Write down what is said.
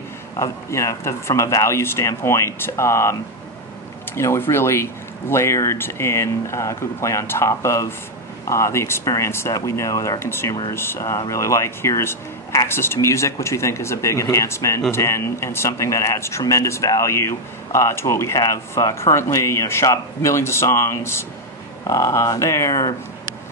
From a value standpoint, we've really layered in Google Play on top of the experience that we know that our consumers really like. Here's access to music, which we think is a big enhancement and something that adds tremendous value to what we have currently. Shop millions of songs there.